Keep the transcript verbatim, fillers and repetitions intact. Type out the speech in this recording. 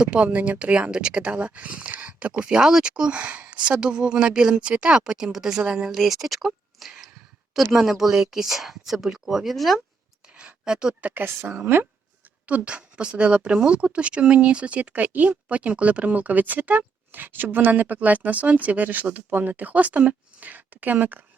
Доповнення трояндочки дала таку фіалочку садову, вона білим цвіте, а потім буде зелене листячко. Тут в мене були якісь цибулькові вже. Тут таке саме. Тут посадила примулку, ту, що мені сусідка, і потім, коли примулка відцвіте, щоб вона не пеклась на сонці, вирішила доповнити хостами такими.